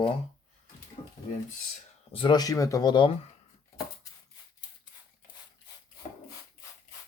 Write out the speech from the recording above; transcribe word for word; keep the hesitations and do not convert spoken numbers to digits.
Więc zrosimy to wodą.